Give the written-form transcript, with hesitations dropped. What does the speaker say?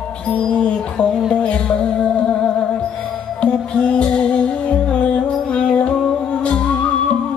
พี่คงได้มา แต่เพียงลมลม